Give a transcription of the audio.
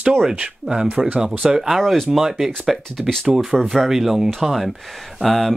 Storage, for example. So arrows might be expected to be stored for a very long time.